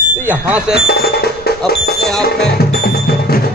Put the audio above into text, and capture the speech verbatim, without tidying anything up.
तो यहाँ से अब पहले हाफ में।